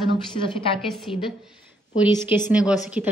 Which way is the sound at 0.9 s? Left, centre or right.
Centre.